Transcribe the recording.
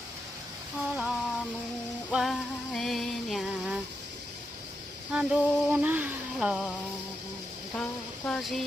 Ho los mus ua niam ntuj nag los nrog quaj zig.